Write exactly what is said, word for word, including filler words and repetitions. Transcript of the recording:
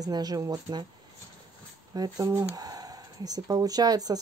Животное. Поэтому, если получается.